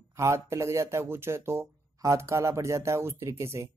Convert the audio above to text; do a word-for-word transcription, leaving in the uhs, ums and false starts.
हाथ पे लग जाता है कुछ तो हाथ काला पड़ जाता है, उस तरीके से।